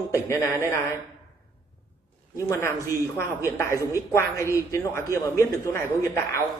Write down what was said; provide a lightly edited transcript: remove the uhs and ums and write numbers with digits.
Tỉnh đây này, đây này. Nhưng mà làm gì khoa học hiện đại dùng X quang hay đi trên nọ kia mà biết được chỗ này có huyệt đạo.